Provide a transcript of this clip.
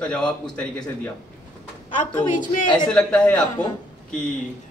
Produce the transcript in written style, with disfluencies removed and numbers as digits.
जवाब उस तरीके से दिया। आपको बीच में ऐसे लगता है आपको कि।